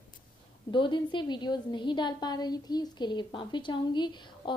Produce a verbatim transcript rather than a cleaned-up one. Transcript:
दो दिन से वीडियोस नहीं डाल पा रही थी, उसके लिए माफ़ी चाहूँगी। और।